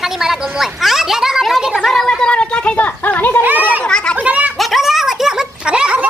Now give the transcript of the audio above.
ખાલી મારા ગામમાં હોય. પેલા કે તમારા હોય તો રોટલા ખાઈ દો, પણ મને જરૂર નથી. વાત સાચી છે. નીકળો લે, વચ્ચે.